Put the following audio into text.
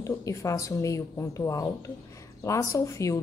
E faço meio ponto alto, laço o fio.